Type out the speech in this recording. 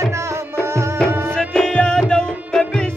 زه دې یادوم په.